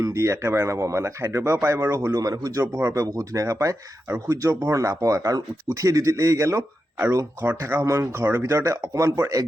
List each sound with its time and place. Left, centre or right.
0.0 s speech: right
2.1 s speech: right
2.7 s speech: right